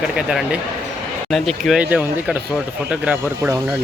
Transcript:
ఇక్కడికైతే రండి. అయితే క్యూ అయితే ఉంది. ఇక్కడ ఫోటోగ్రాఫర్ కూడా ఉన్నాడు.